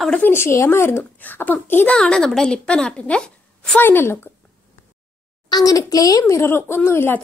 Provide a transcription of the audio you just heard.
അവിടെ ഫിനിഷ് ചെയ്യാമായിരുന്നു. അപ്പം ഇതാണ് നമ്മുടെ ലിപ്പൻ ആർട്ടിന്റെ ഫൈനൽ ലുക്ക്. അങ്ങനെ ക്ലേ മിററും ഒന്നുമില്ലാത്ത.